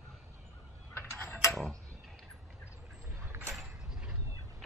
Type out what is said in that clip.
Oh.